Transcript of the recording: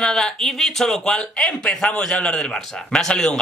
Nada, y dicho lo cual, empezamos ya a hablar del Barça. Me ha salido un